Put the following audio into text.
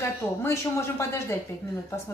Готов. Мы еще можем подождать 5 минут, посмотрим.